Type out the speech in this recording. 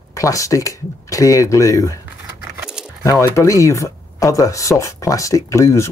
Plastic clear glue. Now I believe other soft plastic glues